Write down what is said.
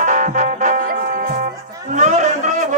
Narendra.